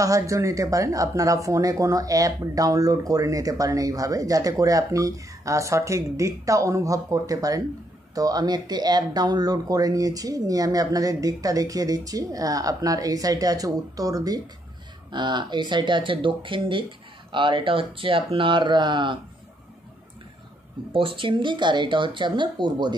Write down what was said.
সাহায্য নিতে পারেন। আপনারা ফোনে কোনো অ্যাপ ডাউনলোড করে নিতে পারেন এইভাবে, যাতে করে আপনি সঠিক দিকটা অনুভব করতে পারেন। তো আমি একটি অ্যাপ ডাউনলোড করে নিয়েছি, নিয়ে আমি আপনাদের দিকটা দেখিয়ে দিচ্ছি। আপনার এই সাইডে আছে উত্তর দিক, এই সাইডে আছে দক্ষিণ দিক, আর এটা হচ্ছে আপনার পশ্চিম দিক, আর এটা হচ্ছে আপনার পূর্ব দিক।